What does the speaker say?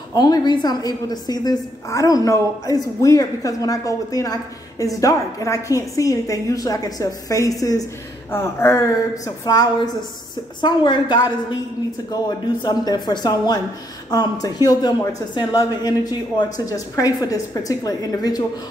Only reason I'm able to see this, I don't know. It's weird because when I go within, it's dark and I can't see anything. Usually I can see faces, herbs, or flowers, or somewhere God is leading me to go or do something for someone, to heal them or to send love and energy or to just pray for this particular individual.